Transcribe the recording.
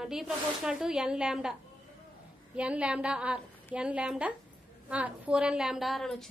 D proportional to n lambda r, n lambda r, 4n lambda r అని వచ్చింది.